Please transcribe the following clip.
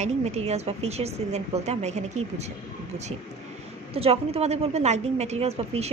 Lining materials বা fisher সিলেন্ট বলতে আমরা এখানে কি বুঝি? তো যখনই তোমাদের বলবে লাইনিং ম্যাটেরিয়ালস বা ফিশার